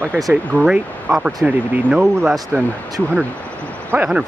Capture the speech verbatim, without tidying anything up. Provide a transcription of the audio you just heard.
Like I say, great opportunity to be no less than two hundred, probably a hundred.